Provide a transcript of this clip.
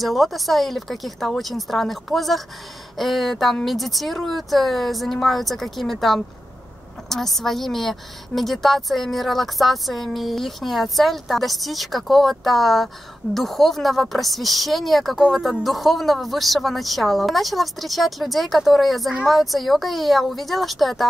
Лотоса или в каких-то очень странных позах, там медитируют, занимаются какими-то своими медитациями, релаксациями. Ихняя цель там достичь какого-то духовного просвещения, какого-то духовного высшего начала. Я начала встречать людей, которые занимаются йогой, и я увидела, что это